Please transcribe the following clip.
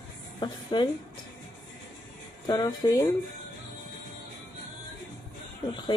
قفلت طرفين الخيط.